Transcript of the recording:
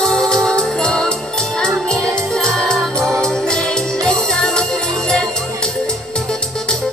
Oko, a mnie samotnej źle, samotnej źle.